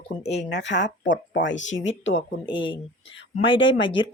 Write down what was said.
คุณเองนะคะ ปลดปล่อยชีวิตตัวคุณเอง ไม่ได้มายึด